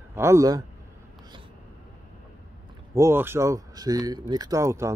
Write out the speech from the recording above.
הלאה. בואו עכשיו שנקטע אותנו.